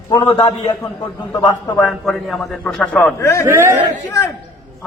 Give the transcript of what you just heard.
কোনো দাবি এখন পর্যন্ত বাস্তবায়ন করেনি আমাদের প্রশাসন।